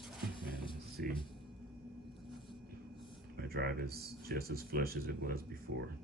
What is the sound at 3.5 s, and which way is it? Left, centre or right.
Speech, right.